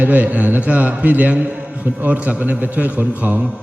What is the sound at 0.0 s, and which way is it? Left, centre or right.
A man's voice, right.